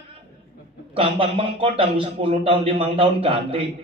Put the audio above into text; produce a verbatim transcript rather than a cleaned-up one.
Gampang mengko dang sepuluh tahun, lima tahun ganti.